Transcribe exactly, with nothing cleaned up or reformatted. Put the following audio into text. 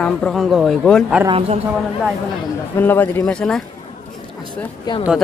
নাম প্ৰসংগ হৈ গ'ল আৰু নাম চাম চাব নোৱাৰিলে আইফোন আইফোন ল'ব ড্ৰিম আছে না? আছে। তহঁতে।